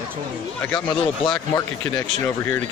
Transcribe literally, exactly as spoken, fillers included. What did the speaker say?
I got my little black market connection over here to